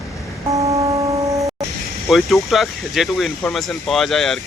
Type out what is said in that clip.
ওই টুকটাক যেটুকু ইনফরমেশন পাওয়া যায় আর।